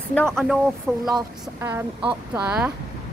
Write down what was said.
Not an awful lot up there.